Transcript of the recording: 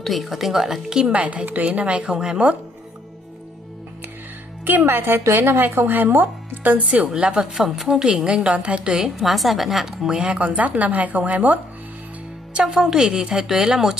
Thủy có tên gọi là Kim Bài Thái Tuế năm 2021. Kim Bài Thái Tuế năm 2021 Tân Sửu là vật phẩm phong thủy nghênh đón Thái Tuế, hóa giải vận hạn của 12 con giáp năm 2021. Trong phong thủy thì Thái Tuế là một